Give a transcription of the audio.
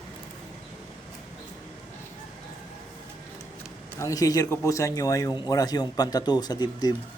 Ang isi-share ko po sa inyo ay yung orasyong pantato sa dibdib.